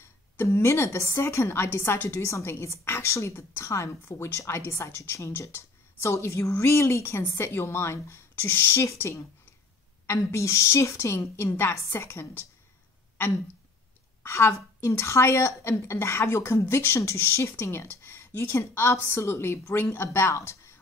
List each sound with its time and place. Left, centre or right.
0.0 s a woman's voice: left
10.0 s a woman's voice: left
14.2 s a woman's voice: left